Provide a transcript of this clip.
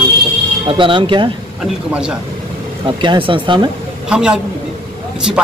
आपका नाम क्या है? अनिल कुमार झा। आप क्या है संस्था में? हम यहाँ कृषि।